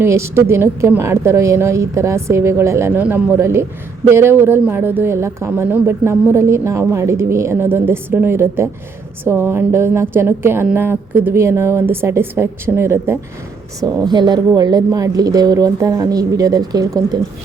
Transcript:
ಎಷ್ಟು ದಿನಕ್ಕೆ ಮಾಡ್ತಾರೋ ಏನೋ ಈ ಥರ ಸೇವೆಗಳೆಲ್ಲನೂ ನಮ್ಮೂರಲ್ಲಿ. ಬೇರೆ ಊರಲ್ಲಿ ಮಾಡೋದು ಎಲ್ಲ ಕಾಮನು, ಬಟ್ ನಮ್ಮೂರಲ್ಲಿ ನಾವು ಮಾಡಿದ್ದೀವಿ ಅನ್ನೋದೊಂದು ಹೆಸ್ರು ಇರುತ್ತೆ. ಸೊ ಆ್ಯಂಡ್ ನಾಲ್ಕು ಜನಕ್ಕೆ ಅನ್ನ ಹಾಕಿದ್ವಿ ಅನ್ನೋ ಒಂದು ಸ್ಯಾಟಿಸ್ಫ್ಯಾಕ್ಷನು ಇರುತ್ತೆ. ಸೊ ಎಲ್ಲರಿಗೂ ಒಳ್ಳೇದು ಮಾಡಲಿ ದೇವರು ಅಂತ ನಾನು ಈ ವಿಡಿಯೋದಲ್ಲಿ ಕೇಳ್ಕೊತೀನಿ.